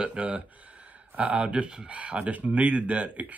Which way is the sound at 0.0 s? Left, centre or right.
Right.